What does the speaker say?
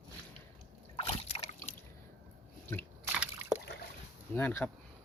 งานครับ